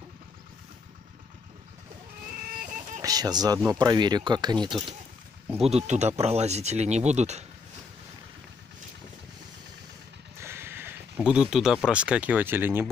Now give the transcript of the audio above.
Сейчас заодно проверю, как они тут будут туда пролазить или не будут. Будут туда проскакивать или не будут.